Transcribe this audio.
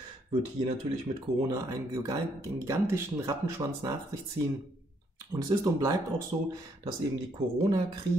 wird hier natürlich mit Corona einen gigantischen Rattenschwanz nach sich ziehen. Und es ist und bleibt auch so, dass eben die Corona-Krise